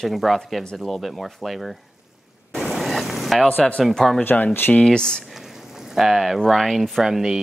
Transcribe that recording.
Chicken broth gives it a little bit more flavor. I also have some Parmesan cheese rind from the